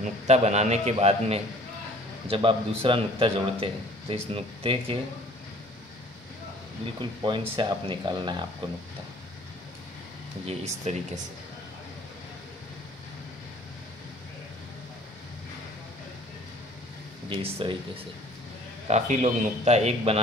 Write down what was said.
नुक्ता बनाने के बाद में जब आप दूसरा नुक्ता जोड़ते हैं तो इस नुक्ते के बिल्कुल पॉइंट से आप निकालना है आपको नुक्ता, ये इस तरीके से, ये इस तरीके से। काफ़ी लोग नुक्ता एक बना।